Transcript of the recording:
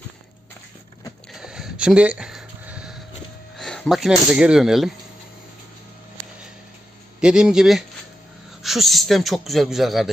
Şimdi makinemize geri dönelim. Dediğim gibi şu sistem çok güzel güzel kardeşim.